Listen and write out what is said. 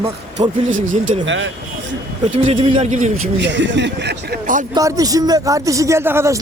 Bak torpillisiniz, yeni telefon. Götümüze 7 milyar girdi, 7,5 milyar. Alp kardeşim ve kardeşi geldi arkadaşlar.